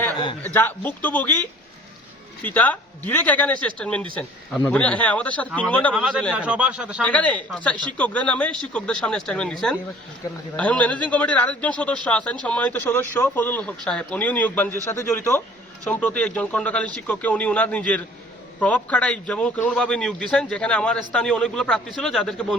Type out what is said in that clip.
যা ভুক্তভোগী পিতা ডিরেক্ট এখানে এসে স্টেটমেন্ট দিচ্ছেন। হ্যাঁ, আমাদের সাথে 3 ঘন্টা বসেছিলেন এখানে। শিক্ষকদের নামে শিক্ষকদের সামনে স্টেটমেন্ট দিচ্ছেন। এখন ম্যানেজিং কমিটির আরেকজন সদস্য আছেন, সম্মানিত সদস্য ফজল হক সাহেব, উনিও নিয়োগ বাণিজ্যের সাথে জড়িত। সম্প্রতি একজন খণ্ডকালীন শিক্ষককে উনি ওনার নিজের প্রভাব খাটাই যেমন কোনোভাবে নিয়োগ দিয়েছেন, যেখানে আমার স্থানীয় অনেকগুলো প্রার্থী ছিল যাদেরকে।